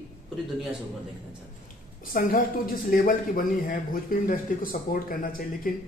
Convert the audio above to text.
पूरी दुनिया से ऊपर देखना चाहते हैं। संघर्ष तो जिस लेवल की बनी है, भोजपुरी इंडस्ट्री को सपोर्ट करना चाहिए, लेकिन।